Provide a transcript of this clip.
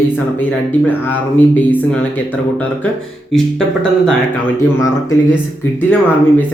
ബേസാണ്. അപ്പോൾ ഈ ഒരു അടിപൊളി ആർമി ബേസും കാണൊക്കെ എത്ര കൂട്ടുകാർക്ക് ഇഷ്ടപ്പെട്ടെന്ന് താഴെ കമൻറ്റ് ചെയ്യാൻ മറക്കല് ഗൈസ്. കിടിലം ആർമി ബേസ്.